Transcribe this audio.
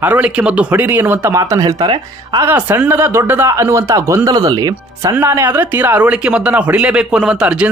ಅರವಳಿಕೆ ಮದ್ದು ಹೊಡಿರಿ ಅನ್ನುವಂಥ ಮಾತನ್ನು ಹೇಳ್ತಾರೆ. ಆಗ ಸಣ್ಣದ ದೊಡ್ಡದ ಅನ್ನುವಂಥ ಗೊಂದಲದಲ್ಲಿ ಸಣ್ಣ ಆನೆ ಆದ್ರೆ ತೀರಾ ಅರವಳಿಕೆ ಮದ್ದನ್ನ ಹೊಡಿಲೇಬೇಕು ಅನ್ನುವಂಥ.